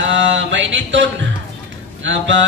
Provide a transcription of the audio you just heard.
Mainiton nga.